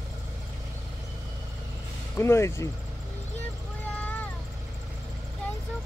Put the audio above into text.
끊어야지. 이게 뭐야? 계속.